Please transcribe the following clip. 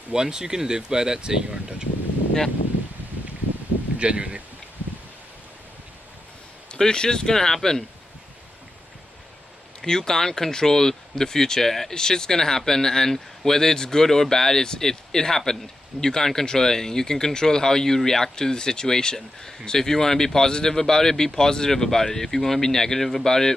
Once you can live by that saying, you're untouchable. Yeah. Genuinely. Because shit's gonna happen. You can't control the future. Shit's gonna happen, and whether it's good or bad, it happened. You can't control anything. You can control how you react to the situation. So if you want to be positive about it, be positive about it. If you want to be negative about it,